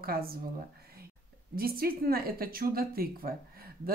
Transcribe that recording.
Показывала. Действительно, это чудо-тыква.